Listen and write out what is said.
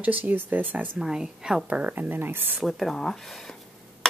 Just use this as my helper, and then I slip it off.